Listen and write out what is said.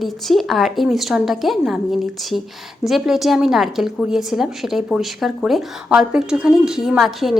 দিচ্ছি আর এই মিশ্রণটাকে নামিয়ে নিচ্ছি। যে প্লেটে আমি নারকেল কুড়িয়েছিলাম সেটাই পরিষ্কার করে অল্প একটুখানি ঘি মাখিয়ে।